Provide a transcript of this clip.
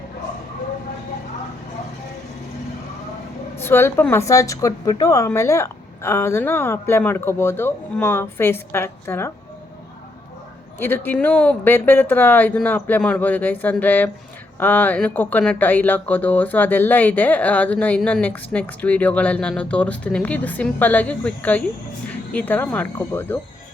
ಸ್ವಲ್ಪ ಮಸಾಜ್ ಕೊಟ್ಬಿಟ್ಟು ಆಮೇಲೆ ಅದನ್ನು ಅಪ್ಲೈ ಮಾಡ್ಕೋಬೋದು ಫೇಸ್ ಪ್ಯಾಕ್ ಥರ. ಇದಕ್ಕಿನ್ನೂ ಬೇರೆ ಬೇರೆ ಥರ ಇದನ್ನು ಅಪ್ಲೈ ಮಾಡ್ಬೋದು ಗೈಸ್. ಅಂದರೆ ಏನು ಕೊಕೊನಟ್ ಆಯಿಲ್ ಹಾಕೋದು, ಸೊ ಅದೆಲ್ಲ ಇದೆ. ಅದನ್ನು ಇನ್ನೂ ನೆಕ್ಸ್ಟ್ ನೆಕ್ಸ್ಟ್ ವೀಡಿಯೋಗಳಲ್ಲಿ ನಾನು ತೋರಿಸ್ತೀನಿ ನಿಮಗೆ. ಇದು ಸಿಂಪಲ್ಲಾಗಿ ಕ್ವಿಕ್ಕಾಗಿ ಈ ಥರ ಮಾಡ್ಕೋಬೋದು.